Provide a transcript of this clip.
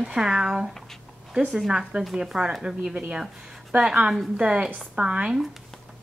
How this is not supposed to be a product review video, but the spine.